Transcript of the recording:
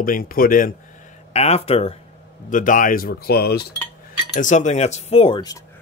Being put in after the dies were closed, and something that's forged.